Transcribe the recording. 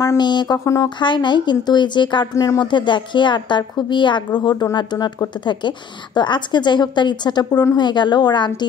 আমার মেয়ে কখনো খায় নাই, কিন্তু এই যে কার্টুনের মধ্যে দেখে আর তার খুবই আগ্রহ, ডোনাট ডোনাট করতে থাকে। তো আজকে যাই হোক তার ইচ্ছাটা পূরণ হয়ে গেল। ওর আন্টি